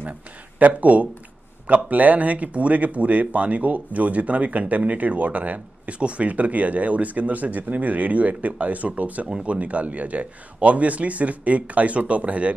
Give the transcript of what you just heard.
में टेपको का प्लान है कि पूरे के पूरे पानी को, जो जितना भी कंटेमिनेटेड वाटर है, इसको फिल्टर किया जाए और इसके अंदर से जितने भी radio active isotopes हैं उनको निकाल लिया जाए। ऑब्वियसली सिर्फ एक आइसोटोप रह जाएगा।